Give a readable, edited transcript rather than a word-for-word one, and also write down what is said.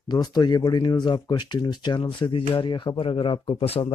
दोस्तों, ये बड़ी न्यूज़ आपको ST news channel से दी जा रही है। खबर अगर आपको पसंद।